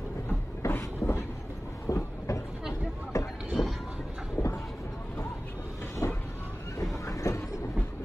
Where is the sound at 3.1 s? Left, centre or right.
Left.